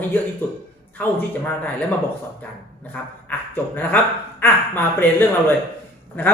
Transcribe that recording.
ให้เยอะที่สุดเท่าที่จะมากได้และมาบอกสอนกันนะครับอ่ะจบนะครับอ่ะมาประเด็นเรื่องเราเลยนะครับ